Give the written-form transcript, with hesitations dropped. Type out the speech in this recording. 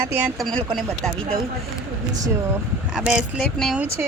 ત્યાં તમને લોકોને બતાવી દઉં. જો, આ બ્રેસલેટ ને એવું છે.